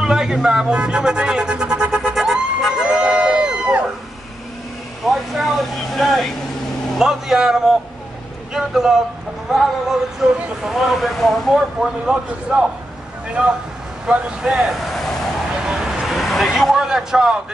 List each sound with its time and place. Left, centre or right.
0.0 s music: centre
5.0 s vehicle: centre
7.0 s speech: centre
10.2 s speech: centre
12.1 s speech: centre
15.6 s vehicle: centre
16.5 s speech: centre